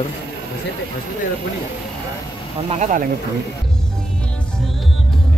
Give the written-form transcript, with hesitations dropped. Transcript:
Kon mangkat ale mlebu.